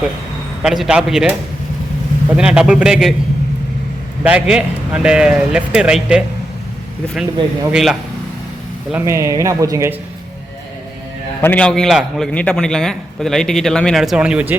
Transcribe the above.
கடைசி டாப்பு கீரு பார்த்தீங்கன்னா double brake back and left right, இது ஃப்ரண்ட் பிரேக்கு ஓகேங்களா. எல்லாமே வீணாக போச்சுங்க கைஸ். பண்ணிக்கலாம் ஓகேங்களா. உங்களுக்கு நீட்டாக பண்ணிக்கலாங்க. இப்போ லைட்டு கீட்டு எல்லாமே நடிச்சு உடஞ்சி போச்சு.